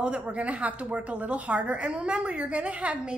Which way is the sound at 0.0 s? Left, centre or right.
Right.